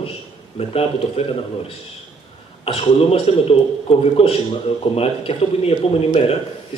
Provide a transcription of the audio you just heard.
Μετά από το ΦΕΚ αναγνώρισης. Ασχολούμαστε με το κομβικό κομμάτι και αυτό που είναι η επόμενη μέρα.